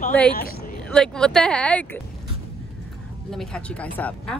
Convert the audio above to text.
Like what the heck? Let me catch you guys up.